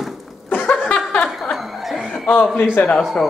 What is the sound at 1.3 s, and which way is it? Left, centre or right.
Chuckle, centre.